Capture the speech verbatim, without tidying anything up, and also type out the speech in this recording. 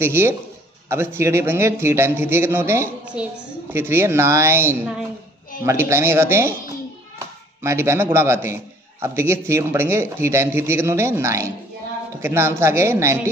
देखिए अब इस थ्री का पढ़ेंगे, three time three three कितने होते हैं? Six. Three three है नाइन। मल्टीप्लाई में क्या करते हैं? मल्टीप्लाई में गुणा करते हैं। अब देखिए थ्री में पढ़ेंगे, three time three three कितने होते हैं? नाइन। तो कितना आंसर आ गया? नाइन्टी।